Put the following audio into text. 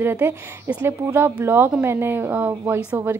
रहे थे, इसलिए पूरा व्लॉग मैंने वॉइस ओवर।